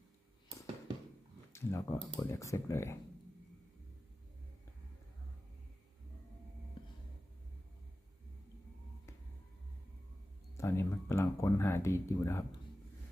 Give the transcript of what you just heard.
เราก็กด accept เลย ตอนนี้มันกำลังค้นหาดีอยู่นะครับ